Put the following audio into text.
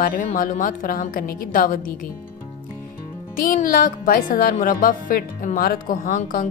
बारे में मालूमात फराहम करने की दावत दी गई। 3,22,000 मुरब्बा फिट इमारत को हांगकांग।